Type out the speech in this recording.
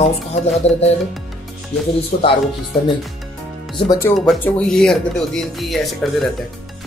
Mouse को हाथ लगाता रहता है या फिर इसको तार को खींचता नहीं। जैसे बच्चे को ये हरकतें होती हैं कि ये ऐसे करते रहते हैं।